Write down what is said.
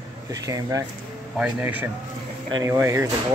Just came back. White Nation. Anyway, here's the boy.